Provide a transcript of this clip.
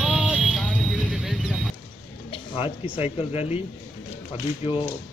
आज की cycle rally अभी जो